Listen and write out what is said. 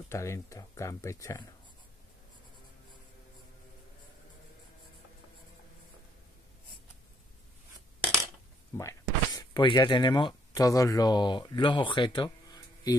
Talento campechano. Bueno, pues ya tenemos todos los objetos y